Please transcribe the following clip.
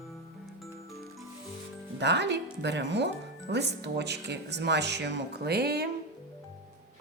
Далі беремо листочки, змащуємо клеєм.